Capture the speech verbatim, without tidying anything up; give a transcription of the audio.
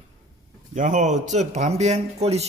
然后这旁边过滤器。